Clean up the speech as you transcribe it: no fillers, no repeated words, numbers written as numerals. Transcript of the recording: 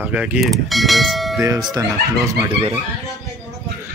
ಹಾಗಾಗಿ ದೇವಸ್ಥಾನ ಕ್ಲೋಸ್ ಮಾಡಿದ್ದಾರೆ.